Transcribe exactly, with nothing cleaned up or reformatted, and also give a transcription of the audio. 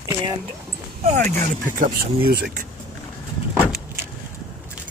And I gotta pick up some music.